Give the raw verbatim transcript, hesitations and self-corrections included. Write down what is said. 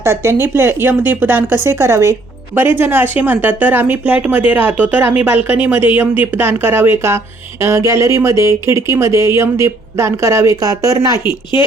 त्यांनी फ्लॅ यमदीप दान कसे करावे? बरेच जण असे म्हणतात, तर आम्ही फ्लॅटमध्ये राहतो, तर आम्ही बाल्कनीमध्ये यमदीप दान करावे का, गॅलरीमध्ये, खिडकीमध्ये यमदीप दान करावे का? तर नाही. हे.